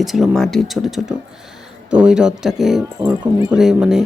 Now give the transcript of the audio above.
ছিল মাটির ছোট ছোট। তো ওই রথটাকে ওরকম করে মানে।